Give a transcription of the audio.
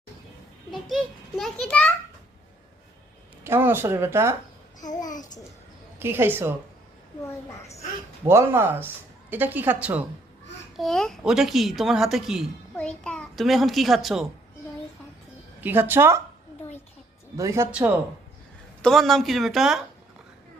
দেখি দেখি তো। কেমন আছো রে বেটা? ভালো আছি। কি খাইছো? বল মাছ। বল মাছ। এটা কি খাচ্ছ? এ। ওটা কি তোমার হাতে কি? ওইটা। তুমি এখন কি খাচ্ছ? দই খাচ্ছি। কি খাচ্ছ? দই খাচ্ছি। দই খাচ্ছ। তোমার নাম কি রে বেটা?